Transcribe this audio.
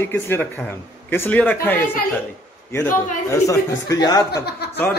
किस लिए रखा है हम, किस लिए रखा है ये सब थाली? ये देखो, याद, सॉरी।